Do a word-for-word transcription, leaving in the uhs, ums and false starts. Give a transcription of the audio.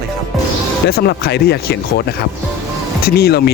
เลยครับ และสำหรับใครที่อยากเขียนโค้ดนะครับ ที่นี่เรามี